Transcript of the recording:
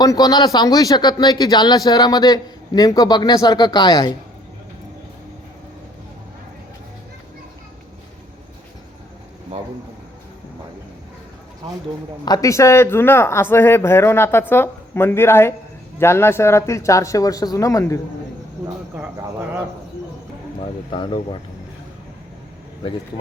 पण कोणाला सांगूही शकत नाही की जालना शहरामध्ये नेमकं बघण्यासारखं काय आहे. मागून मागे. अतिशय जुनं असं हे भैरवनाथाचं मंदिर आहे. जालना शहरातील 400 वर्ष जुनं मंदिर. माझं तांडव पाठव लगेच.